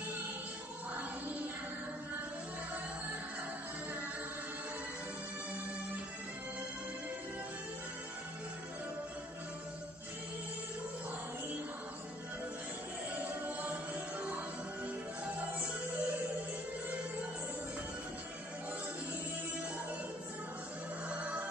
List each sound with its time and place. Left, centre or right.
13.2 s music: right
21.1 s music: right